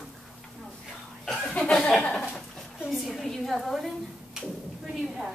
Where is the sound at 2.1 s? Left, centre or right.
Centre.